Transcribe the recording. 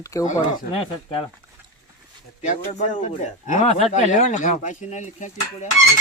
કે ઉપર. નહીં સટકે, હાલો. ટ્રેક્ટર બંધ કરી દે. હા, સટકે લ્યો ને. પાછી નહીં ખેંચવી પડે.